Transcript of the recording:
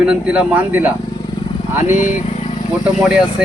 विनंतीला मान दिला आणि कोटमवाडी असेल.